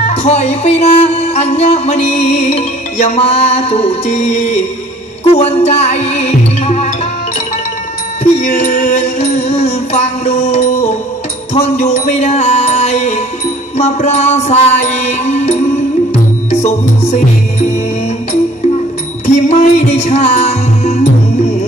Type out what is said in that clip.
ถอยไปนะอัญมณี อย่ามาจู้จี กวนใจ พี่ยืนฟังดู ทนอยู่ไม่ได้ มาปราศัย สมสิ่ง ที่ไม่ได้ช่าง